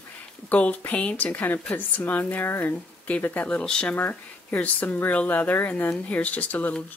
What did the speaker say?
gold paint and kind of put some on there and gave it that little shimmer. Here's some real leather, and then here's just a little